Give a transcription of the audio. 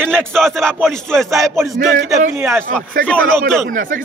Nèg sa yo se pa polis yo ye, sa e polis gang ki te vini yè swa. Se yon lo gang.